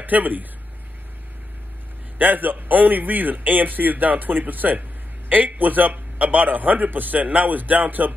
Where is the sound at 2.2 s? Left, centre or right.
Right.